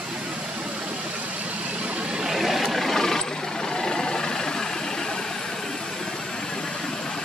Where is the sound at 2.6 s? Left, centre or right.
Centre.